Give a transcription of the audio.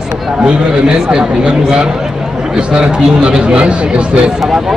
Muy brevemente, en primer lugar, estar aquí una vez más, este